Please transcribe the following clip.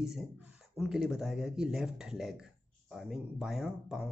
हैं उनके लिए बताया गया कि left leg, I mean बायां पाँव।